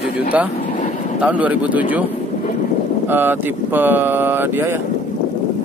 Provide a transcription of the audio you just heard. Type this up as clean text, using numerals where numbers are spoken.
Juta, tahun 2007, tipe dia ya.